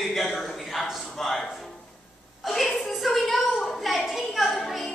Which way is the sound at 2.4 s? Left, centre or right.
Centre.